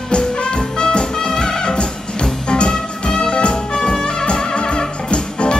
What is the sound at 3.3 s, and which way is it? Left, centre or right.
Music, left.